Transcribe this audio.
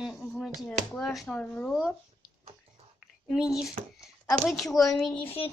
Vous mettez la gouache dans l'eau. Après, tu dois humidifier.